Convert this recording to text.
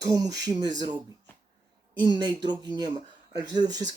To musimy zrobić. Innej drogi nie ma. Ale przede wszystkim.